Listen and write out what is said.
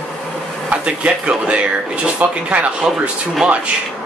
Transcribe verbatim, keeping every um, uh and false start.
At the get-go there. It just fucking kind of hovers too much.